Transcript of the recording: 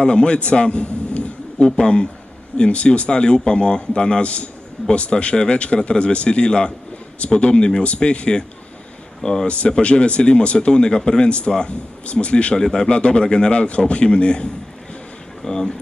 Hvala, Mojca. Upam in vsi ostali upamo, da nas bosta še večkrat razveselila s podobnimi uspehi. Se pa že veselimo svetovnega prvenstva. Smo slišali, da je bila dobra generalka ob himni.